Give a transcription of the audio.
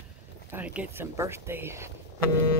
Gotta get some birthday.